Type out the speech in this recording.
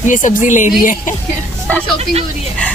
ये सब्जी ले रही है, शॉपिंग हो रही है।